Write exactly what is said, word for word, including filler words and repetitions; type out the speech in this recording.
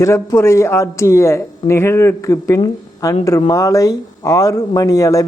சிறப்புரை ஆற்றிய நிகழ்வுக்கு பின் அன்று மாலை ஆறு மணியளவில்.